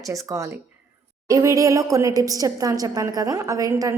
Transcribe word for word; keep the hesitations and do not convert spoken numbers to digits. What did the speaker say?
చేసుకోవాలి. ఈ వీడియోలో కొన్ని టిప్స్ చెప్తా అని చెప్పాను కదా, అవేంటంటే.